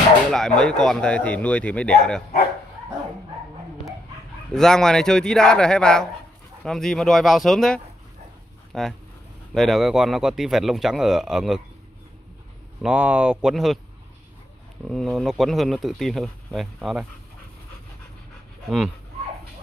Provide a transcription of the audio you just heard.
Giữ lại mấy con thôi thì nuôi thì mới đẻ được. Ra ngoài này chơi tí đã rồi hãy vào. Làm gì mà đòi vào sớm thế. Đây, đây là cái con nó có tí vẹt lông trắng ở ngực. Nó quấn hơn. Nó quấn hơn, nó tự tin hơn. Đây, nó đây. Ừ.